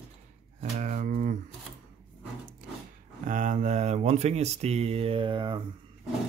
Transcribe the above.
And one thing is the